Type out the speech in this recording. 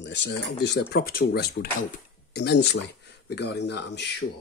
This. Obviously a proper tool rest would help immensely regarding that, I'm sure.